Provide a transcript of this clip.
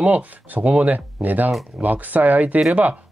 も、そこもね、値段、枠さえ空いていれば、